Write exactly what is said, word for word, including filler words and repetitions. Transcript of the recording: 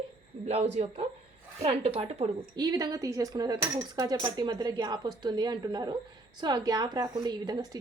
Blouse యొక్క front part పొడుగు. ఈ విధంగా తీసేసుకున్న తర్వాత హుక్స్ కాజా పట్టి మధ్యలో గ్యాప్ వస్తుంది అంటున్నారు. సో ఆ గ్యాప్ రాకుండా ఈ విధంగా స్టిచ్.